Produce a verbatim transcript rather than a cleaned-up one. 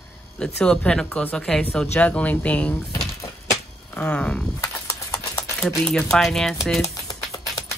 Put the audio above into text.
The Two of Pentacles. Okay, so juggling things. Um, could be your finances.